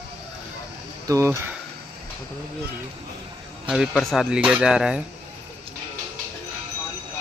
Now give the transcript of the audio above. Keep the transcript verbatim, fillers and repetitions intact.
तो अभी प्रसाद लिया जा रहा है।